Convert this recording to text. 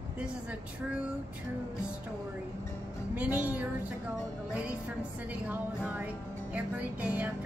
This is a true, true story. Many years ago, the ladies from City Hall and I, every day after